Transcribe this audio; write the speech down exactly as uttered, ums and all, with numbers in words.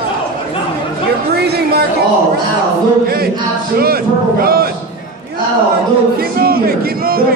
You're breathing, Marcus. Oh, Al Loki, absolute Good, purple good. belts. Al Loki Keep moving, keep moving.